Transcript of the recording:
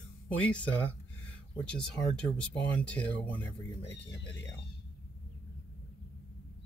Lisa, which is hard to respond to whenever you're making a video.